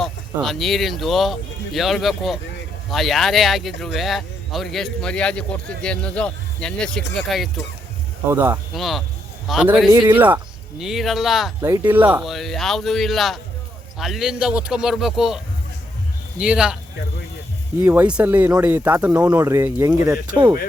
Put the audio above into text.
ಆ ನೀರಿಂದು ಹೇಳ್ಬೇಕು. ಆ ಯಾರೇ ಆಗಿದ್ರು ಅವ್ರಿಗೆ ಎಷ್ಟು ಮರ್ಯಾದೆ ಕೊಡ್ತಿದ್ದೆ ಅನ್ನೋದು ನೆನ್ನೆ ಸಿಕ್ಕಬೇಕಾಗಿತ್ತು. ಹೌದಾ? ಹ್ಞೂ. ಅಂದರೆ ನೀರಿಲ್ಲ? ನೀರಲ್ಲ. ಲೈಟ್ ಇಲ್ಲ. ಯಾವುದೂ ಇಲ್ಲ. ಅಲ್ಲಿಂದ ಹೊತ್ಕೊಂಬರ್ಬೇಕು ನೀರ. ಈ ವಯಸ್ಸಲ್ಲಿ ನೋಡಿ, ತಾತನ ನೋವು ನೋಡ್ರಿ ಹೆಂಗಿದೆ. ಥೂ.